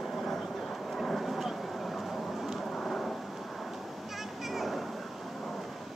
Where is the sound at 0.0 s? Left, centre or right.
Centre.